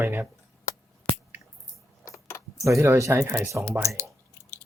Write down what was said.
นะครับ โดยที่เราจะใช้ไข่2ใบ